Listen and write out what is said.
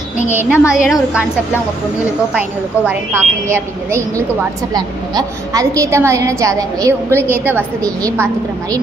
நீங்கள் என்ன மாதிரியான ஒரு கான்செப்டில் உங்கள் பொண்ணுகளுக்கோ பையன்களுக்கோ வரேன்னு பார்க்குறீங்க அப்படிங்கிறத எங்களுக்கு வாட்ஸ்அப்பில் அனுப்புங்க. அதுக்கேற்ற மாதிரியான ஜாதகங்களே உங்களுக்கு ஏற்ற வசதியிலேயே பார்த்துக்கிற மாதிரி.